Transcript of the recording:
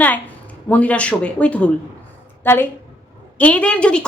মন্দিরা শোবে উইথ হুল। তাহলে এদের যদি